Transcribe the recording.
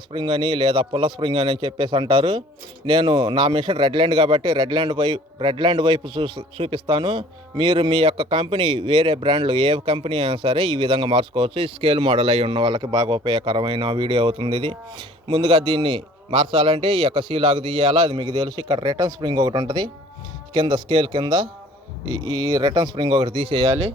Spring అని లేదా పుల్ల స్ప్రింగ్ అని చెప్పేసి అంటారు. నేను నా మిషన్ రెడ్ల్యాండ్ కాబట్టి రెడ్ల్యాండ్ వైపు చూపిస్తాను. మీరు మీ యొక్క కంపెనీ వేరే బ్రాండ్లు ఏ కంపెనీ అయినా సరే ఈ విధంగా మార్చుకోవచ్చు. ఈ స్కేల్ మోడల్ అయి ఉన్న వాళ్ళకి బాగా ఉపయోగకరమైన వీడియో అవుతుంది ఇది. ముందుగా దీన్ని మార్చాలంటే ఈ యొక్క సీలాగు తీయాలా, అది మీకు తెలుసు. ఇక్కడ రిటర్న్ స్ప్రింగ్ ఒకటి ఉంటుంది కింద, స్కేల్ కింద ఈ రిటర్న్ స్ప్రింగ్ ఒకటి తీసేయాలి.